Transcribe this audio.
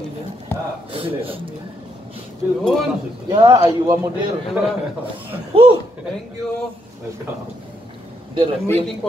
Yun. Ya, ayuwa mo der. Woo! Thank you. Welcome. Der, I'm waiting for.